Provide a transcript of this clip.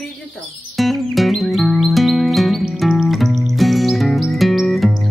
Vídeo então.